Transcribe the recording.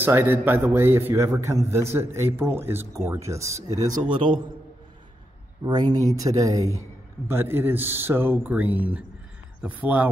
Excited, by the way, if you ever come visit, April is gorgeous. It is a little rainy today, but it is so green. The flowers.